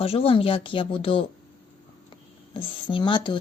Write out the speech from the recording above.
Покажу вам, як я буду знімати.